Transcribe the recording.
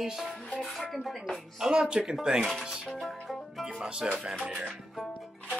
You got chicken thingies. I love chicken thingies. Let me get myself in here.